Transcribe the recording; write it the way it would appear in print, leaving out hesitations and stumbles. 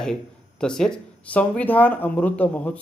आहे. तसेच संविधान अमृत महोत्सव.